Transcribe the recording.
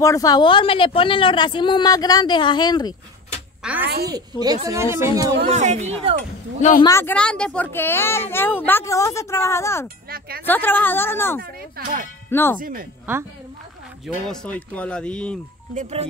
Por favor, me le ponen los racimos más grandes a Henry. Ah, sí. Esto no es de media. Los más grandes porque él es un va que vos sos trabajador. ¿Sos trabajador o no? No. Decime. ¿Ah? Yo soy tu Aladín.